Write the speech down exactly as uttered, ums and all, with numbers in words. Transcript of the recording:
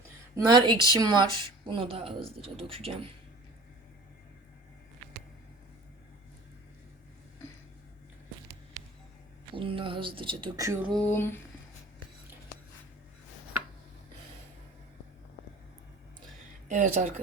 Nar ekşim var. Bunu da hızlıca dökeceğim. Bunu da hızlıca döküyorum. Evet arkadaşlar.